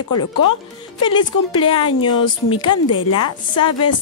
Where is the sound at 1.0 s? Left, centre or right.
Centre.